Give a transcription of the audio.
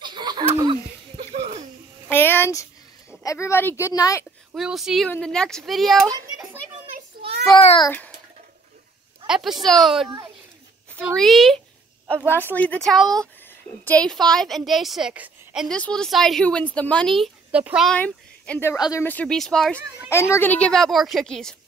And everybody, good night. We will see you in the next video for episode 3 of Last to Leave the Towel, day 5 and day 6. And this will decide who wins the money, the prime, and the other Mr. Beast bars. And we're going to give out more cookies.